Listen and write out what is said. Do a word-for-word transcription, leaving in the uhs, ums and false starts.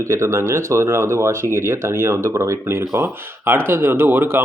கேட்டிருந்தாங்க. ஸோ அதனால் வந்து வாஷிங் ஏரியா தனியாக வந்து ப்ரொவைட் பண்ணியிருக்கோம். அடுத்தது வந்து ஒரு.